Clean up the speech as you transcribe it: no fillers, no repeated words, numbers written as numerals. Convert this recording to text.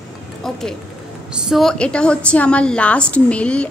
ওকে, so এটা হচ্ছে আমার লাস্ট মিল।